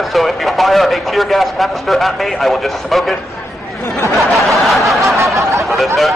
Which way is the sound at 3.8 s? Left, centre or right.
Left.